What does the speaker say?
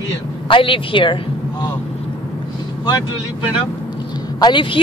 Here. I live here. Oh. Where do you live, madam? I live here.